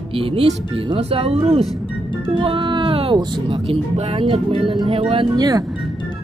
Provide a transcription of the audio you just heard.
Ini Spinosaurus. Wow, semakin banyak mainan hewannya.